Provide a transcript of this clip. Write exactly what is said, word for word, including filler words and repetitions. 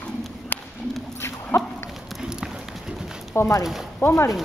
Hop. Pomalinku, pomalinku.